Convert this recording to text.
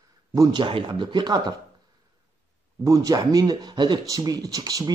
بونجاح يلعب لك في قطر، بونجاح من هذاك تشكشبي.